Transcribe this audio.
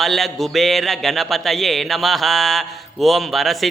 குபேர கணபதயே நமஹ. ஓம்.